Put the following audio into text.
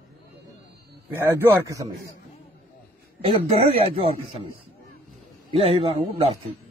Wixii aad Jowhar ka samaysay, edab darradii aad Jowhar ka samaysay, Ilaahay baan ugu dhaartay.